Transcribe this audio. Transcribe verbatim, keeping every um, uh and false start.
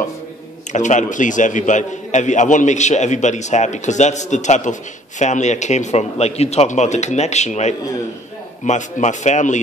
I try to please everybody. Every I want to make sure everybody's happy because that's the type of family I came from. Like you talking about the connection, right? Yeah. My my family.